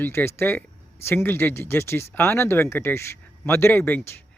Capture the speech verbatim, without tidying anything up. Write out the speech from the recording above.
చేస్తే single judge justice Anand Venkatesh Madurai bench.